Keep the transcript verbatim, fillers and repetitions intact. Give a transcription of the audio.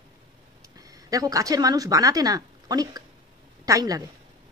দেখো, কাছের মানুষ বানাতে না অনেক টাইম লাগে।